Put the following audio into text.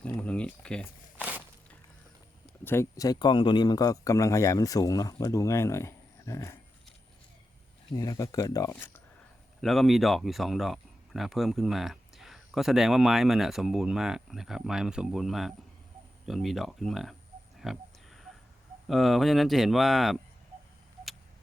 หมุนตรงนี้โอเค ใช้กล้องตัวนี้มันก็กำลังขยายมันสูงเนาะก็ดูง่ายหน่อยนะ นี่แล้วก็เกิดดอก แล้วก็มีดอกอยู่2ดอกนะเพิ่มขึ้นมา ก็แสดงว่าไม้มันอะสมบูรณ์มากนะครับ ไม้มันสมบูรณ์มาก จนมีดอกขึ้นมานะครับ เพราะฉะนั้นจะเห็นว่า